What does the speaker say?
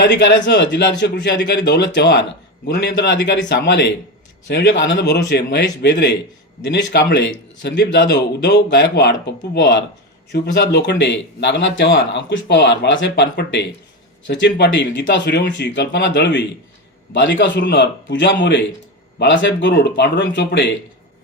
अधिकाऱ्यांसह जिल्हा अधीक्षक कृषी अधिकारी दौलत चव्हाण, गुणनियंत्रण अधिकारी सामाले, संयोजक आनंद भरोसे, महेश बेदरे, दिनेश कांबळे, संदीप जाधव, उद्धव गायकवाड, पप्पू पवार, शिवप्रसाद लोखंडे, नागनाथ चव्हाण, अंकुश पवार, बाळासाहेब पानपट्टे, सचिन पाटील, गीता सूर्यवंशी, कल्पना दळवी, बालिका सुरनर, पूजा मोरे, बाळासाहेब गरुड, पांडुरंग चोपडे.